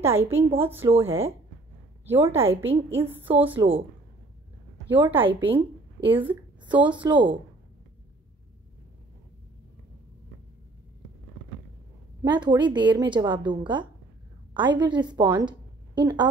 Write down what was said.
Typing बहुत slow है। Your typing is so slow. Your typing is so slow. मैं थोड़ी देर में जवाब दूंगा। I will respond in a